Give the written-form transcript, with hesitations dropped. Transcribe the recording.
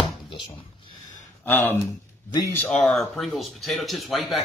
This one. These are Pringles potato chips. Why are you back?